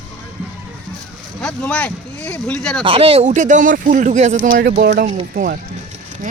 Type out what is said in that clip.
হ্যাঁ নুমাই, ভুলি যায়। আরে উঠে দাও, আমার ফুল ঢুকে আছে তোমার, এটা বড়টা তোমার।